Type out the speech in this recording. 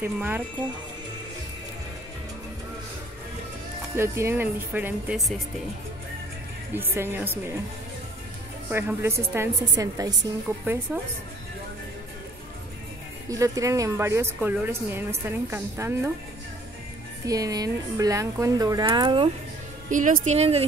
Este marco lo tienen en diferentes diseños, miren. Por ejemplo, este está en 65 pesos. Y lo tienen en varios colores, miren, me están encantando. Tienen blanco en dorado. Y los tienen de